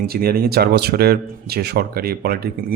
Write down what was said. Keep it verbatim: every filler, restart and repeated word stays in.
ইঞ্জিনিয়ারিংয়ে চার বছরের যে সরকারি পলিটেকনিক।